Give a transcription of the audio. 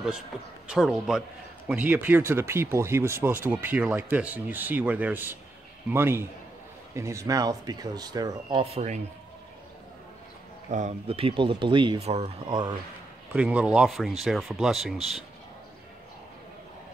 A turtle, but when he appeared to the people, he was supposed to appear like this. And you see where there's money in his mouth because they're offering, the people that believe are putting little offerings there for blessings.